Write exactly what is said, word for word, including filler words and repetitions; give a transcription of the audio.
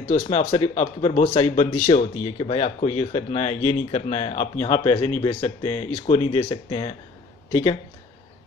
तो उसमें आप सर आपके ऊपर बहुत सारी बंदिशें होती है कि भाई आपको ये करना है, ये नहीं करना है, आप यहाँ पैसे नहीं भेज सकते हैं, इसको नहीं दे सकते हैं, ठीक है।